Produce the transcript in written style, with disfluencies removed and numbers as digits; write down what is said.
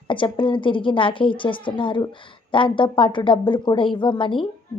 ఆ చెప్పులను తిరిగి నాకే ఇచ్చేస్తున్నారు. దాంతోపాటు డబ్బులు కూడా ఇవ్వమని.